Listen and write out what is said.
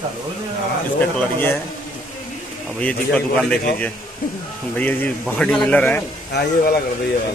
इसका कलर ये है। और भैया जी का दुकान देख लीजिए, भैया जी बॉडी बिल्डर हैं। हाँ ये वाला कर दो, ये वाला।